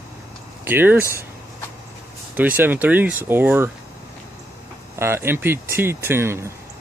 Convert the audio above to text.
Gears, 373s or MPT tune.